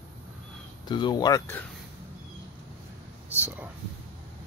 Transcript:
To do work. So.